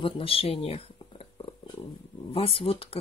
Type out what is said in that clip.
В отношениях. Вас вот